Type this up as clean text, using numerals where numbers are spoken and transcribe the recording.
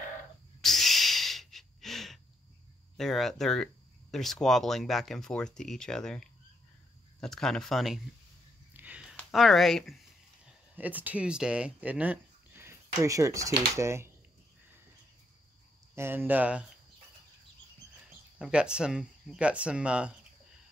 They're squabbling back and forth to each other. That's kind of funny. All right. It's Tuesday, isn't it? Pretty sure it's Tuesday. And I've got some.